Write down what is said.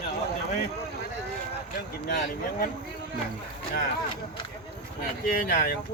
เรื่องกินหญ้านี่เลี้ยงมัน หญ้า เจ๊หญ้าอย่าง